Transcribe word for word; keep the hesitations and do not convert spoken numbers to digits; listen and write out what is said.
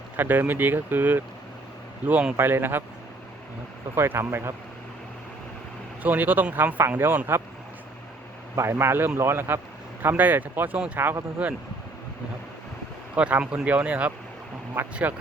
ถ้าเดินไม่ดีก็คือ ล่วงไปเลยนะครับ ค่อยๆทำไปครับ ช่วงนี้ก็ต้องทำฝั่งเดียวก่อนครับ บ่ายมาเริ่มร้อนแล้วครับทำได้แต่เฉพาะช่วงเช้าครับเพื่อนๆ นี่ครับ ก็ทำคนเดียวเนี่ยครับ มัดเชือก